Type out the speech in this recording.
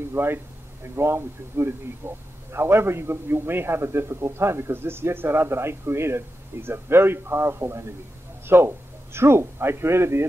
Right and wrong, between good and evil. However, you may have a difficult time because this Yetzer Hara that I created is a very powerful enemy. So, true, I created the